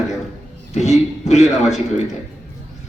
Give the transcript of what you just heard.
आल्यावर. तर ही फुले नावाची कविता आहे.